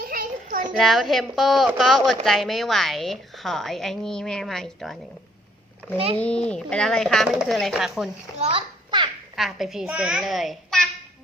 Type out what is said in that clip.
ให้ทุกคน แล้วเทมโปก็อดใจไม่ไหว ขอไอ้นี่แม่มาอีกตัวหนึ่งนี่เป็นอะไรคะ มันคืออะไรคะคุณ รถตัก อ่ะ ไป present เลย ตัก